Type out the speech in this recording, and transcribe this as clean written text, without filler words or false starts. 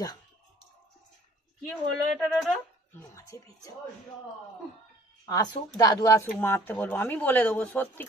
কি হলো এটা দাদা? মাছে পেঁচা। আসুক দাদু আসুক, মারতে বলবো, আমি বলে দেবো সত্যি।